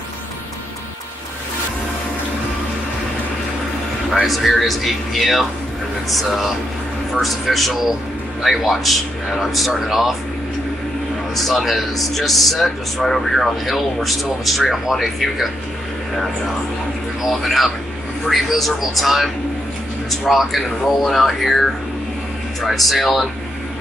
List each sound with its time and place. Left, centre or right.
4.3 s speech: centre
11.3 s speech: centre
17.3 s speech: centre